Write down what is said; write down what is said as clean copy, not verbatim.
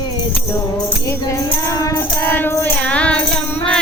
જોગી જન્મ તારું આલમમાં.